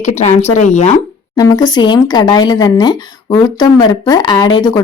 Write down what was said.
Transfer ചെയ്യാം. നമുക്ക് same കടായിൽ തന്നെ ഉഴുത്തം പരിപ്പ് ആഡ് ചെയ്ത്.